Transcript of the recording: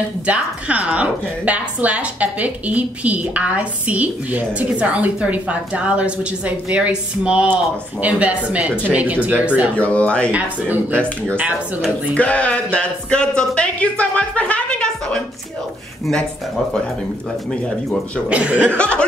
.com /epic, EPIC. Yes. Tickets are only $35, which is a very small investment to make into yourself. Of your life. Absolutely. Invest in yourself. Absolutely. That's good. That's good. So thank you so much for having us. So until next time, or for having me, let me have you on the show.